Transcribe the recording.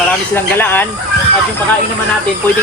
Marami silang galaan. At yung pakain naman natin, pwede.